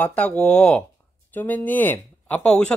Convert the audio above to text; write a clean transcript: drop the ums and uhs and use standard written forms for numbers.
왔다고. 쪼매님, 아빠 오셨.